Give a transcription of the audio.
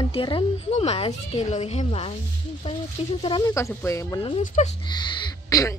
Tierra no más, que lo dije mal. Para el piso cerámico se puede poner después.